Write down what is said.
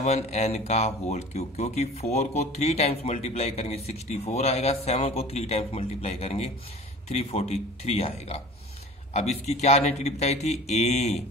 7n का whole cube, क्योंकि 4 को 3 टाइम्स मल्टीप्लाई करेंगे 64 आएगा, 7 को 3 टाइम्स मल्टीप्लाई करेंगे 343 आएगा। अब इसकी क्या आइडेंटिटी बताई थी, ए।